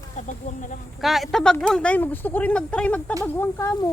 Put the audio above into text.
Tabagwang na lang. Tabagwang tayo. Gusto ko rin mag-try magtabagwang kamo.